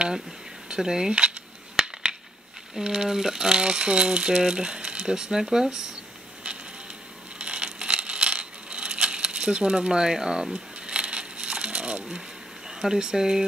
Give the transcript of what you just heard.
That today. And I also did this necklace. This is one of my, how do you say,